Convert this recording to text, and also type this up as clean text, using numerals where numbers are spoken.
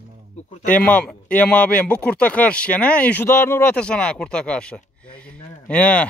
Ema bu kurta karşı ekan, ha? Shu dorini uratasan ha, kurta qarshi. Ya.